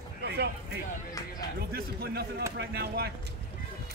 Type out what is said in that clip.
Hey, real discipline, nothing up right now. Why?